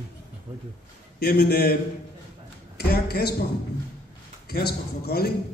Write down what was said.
Jamen, kære Kasper, Kasper fra Kolding.